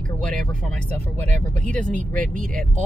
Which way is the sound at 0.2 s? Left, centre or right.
Centre.